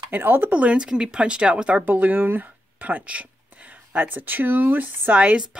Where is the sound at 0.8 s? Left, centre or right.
Centre.